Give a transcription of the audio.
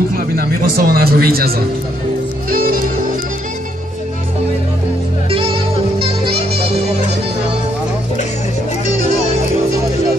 Aby nám vylosoval nášho víťaza.